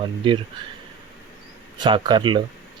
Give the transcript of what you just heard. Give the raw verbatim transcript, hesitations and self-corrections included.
मंदिर साकारलं.